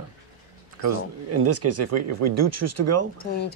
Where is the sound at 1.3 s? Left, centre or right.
Right.